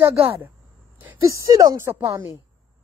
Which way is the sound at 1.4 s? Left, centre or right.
Right.